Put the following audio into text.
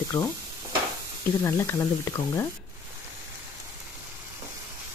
சேர்த்துக்கிறோம். இது நல்லா கலந்து விட்டுக்கோங்க.